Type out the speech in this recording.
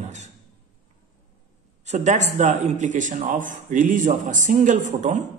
So that's the implication of release of a single photon.